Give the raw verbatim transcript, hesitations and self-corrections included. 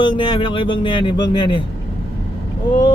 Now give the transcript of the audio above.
บิ่งแน่พี่น้องเอ้ยเบิ่งแน่นี่เบิ่งแน่นี่ โอ้